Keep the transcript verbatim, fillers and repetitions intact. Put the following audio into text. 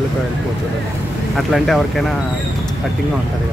వెళ్ళిపోవచ్చు. అట్లా అంటే ఎవరికైనా కట్టింగ్గా ఉంటుంది.